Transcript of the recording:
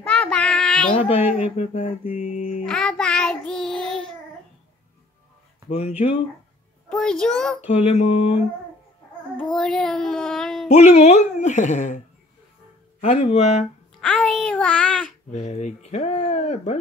Bye-bye. Bye-bye, everybody. Bye-bye. Bonjour. Bonjour. Tout le monde. Tout le monde. Tout le monde. Au revoir. Au revoir. Very good. Bye.